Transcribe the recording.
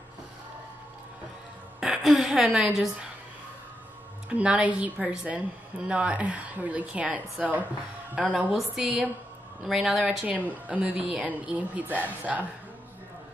And I'm not a heat person. I really can't. So I don't know. We'll see. Right now they're watching a movie and eating pizza, so.